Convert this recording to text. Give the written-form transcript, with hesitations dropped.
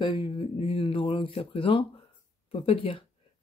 Pas vu de neurologue jusqu'à présent, on peut pas dire.